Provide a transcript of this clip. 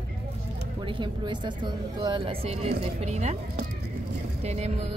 Por ejemplo, estas son todas las L's de Frida. Tenemos